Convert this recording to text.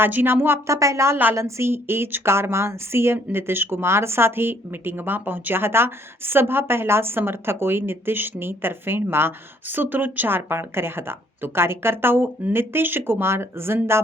રાજીનામું આપતા પહેલા લાલનસિંહ એ જ કારમાં સીએમ નીતિશ કુમાર સાથે મિટિંગમાં પહોંચ્યા હતા. સભા પહેલા સમર્થકોએ નીતિશની તરફેણમાં સૂત્રોચ્ચાર પણ કર્યા હતા, તો કાર્યકર્તાઓ નીતિશ કુમાર જિંદા.